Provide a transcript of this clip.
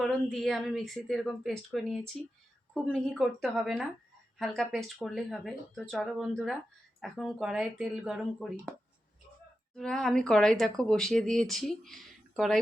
ফোড়ন দিয়ে আমি মিক্সিতে এরকম পেস্ট করে নিয়েছি। খুব মিহি করতে হবে না, হালকা পেস্ট করলেই হবে। তো চলো বন্ধুরা, এখন কড়াইয়ে তেল গরম করি। বন্ধুরা, আমি কড়াই দেখো বসিয়ে দিয়েছি। কড়াই।